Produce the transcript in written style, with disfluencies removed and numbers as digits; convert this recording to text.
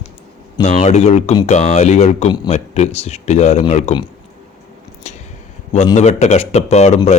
നാടുകൾക്കും കാലികൾക്കും മറ്റ് സൃഷ്ടിജാലങ്ങൾക്കും വന്നുപെട്ട കഷ്ടപ്പാടും.